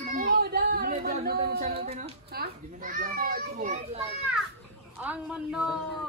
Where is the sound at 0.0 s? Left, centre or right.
Right.